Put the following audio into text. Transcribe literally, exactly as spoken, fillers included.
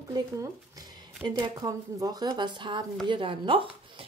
Blicken in der kommenden Woche. Was haben wir da noch?